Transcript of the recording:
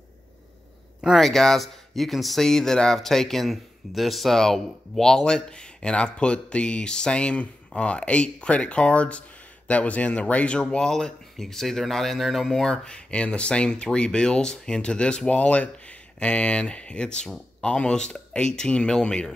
All right, guys, you can see that I've taken this wallet and I've put the same 8 credit cards that was in the Razor wallet. You can see they're not in there no more, and the same 3 bills into this wallet, and it's almost 18 millimeters.